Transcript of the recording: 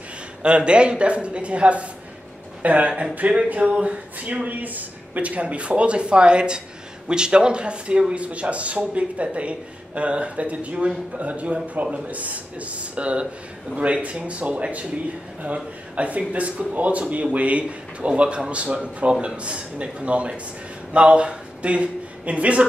There you definitely have empirical theories which can be falsified, which don't have theories which are so big that the Duhem problem is a great thing. So actually, I think this could also be a way to overcome certain problems in economics. Now, the invisible